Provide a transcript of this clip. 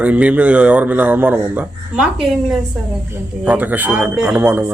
మీ మీద ఎవరి మీద అనుమానం ఉందా? మాకేం లేదు సార్ అట్లాంటి పాత కక్షలు కానీ అనుమానం.